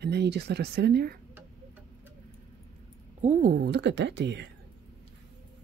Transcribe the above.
And then you just let her sit in there. Ooh, look at that did.